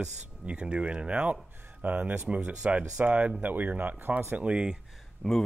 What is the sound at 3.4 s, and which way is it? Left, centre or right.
Speech, right.